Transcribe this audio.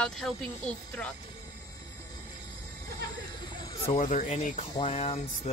Helping Ulftrott. So are there any clans